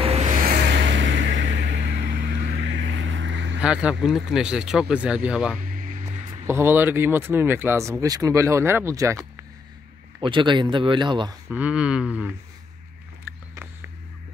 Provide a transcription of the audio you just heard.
Her taraf günlük güneşli. Çok güzel bir hava. Bu havaları kıymetini bilmek lazım. Kış günü böyle hava nerede bulacak? Ocak ayında böyle hava.